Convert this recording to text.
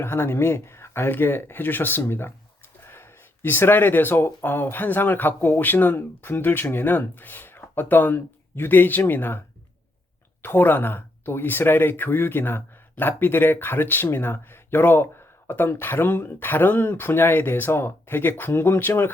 하나님이 알게 해주셨습니다. 이스라엘에 대해서 환상을 갖고 오시는 분들 중에는 어떤 유대이즘이나 토라나 또 이스라엘의 교육이나 랍비들의 가르침이나 여러 어떤 다른 분야에 대해서 되게 궁금증을